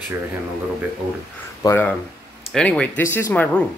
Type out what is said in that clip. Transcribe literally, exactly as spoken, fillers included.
Of him a little bit older. But um, anyway, this is my room.